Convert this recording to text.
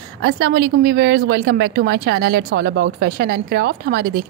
अस्सलाम वालेकुम viewers, welcome back to my channel, it's all about fashion and craft. हमारे देखने